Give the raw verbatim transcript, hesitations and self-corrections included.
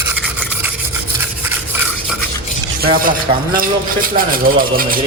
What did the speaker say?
ભાઈ, આપણા કામના બ્લોગ કેટલાને જોવા ગમે?